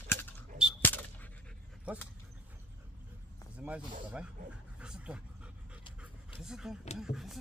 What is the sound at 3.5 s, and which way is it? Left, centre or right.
Speech, right.